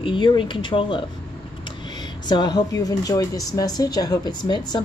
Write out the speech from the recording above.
You're in control of. So I hope you've enjoyed this message. I hope it's meant something.